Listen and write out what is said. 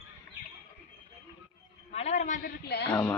மழை வர மாதிரி இருக்குல்ல? ஆமாம்.